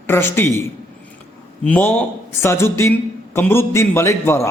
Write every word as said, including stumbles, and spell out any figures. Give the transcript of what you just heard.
Trustee મો સાજુદ્દીન કમરુદ્દીન મલેક દ્વારા.